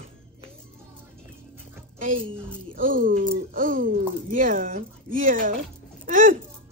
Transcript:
Hey, oh, yeah, yeah.